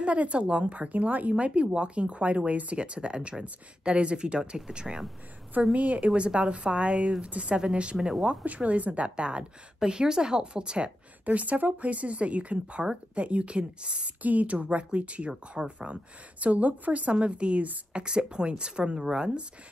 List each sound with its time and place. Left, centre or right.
0.0 s speech: right
1.3 s a woman's voice: right
5.6 s speech: right
6.2 s a woman's voice: right
8.5 s a woman's voice: right
11.2 s a woman's voice: right
14.2 s a woman's voice: right; by 19.4 s centre